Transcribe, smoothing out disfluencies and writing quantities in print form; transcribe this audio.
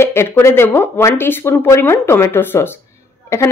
Add করে দেব 1 spoon পরিমাণ tomato sauce. এখানে।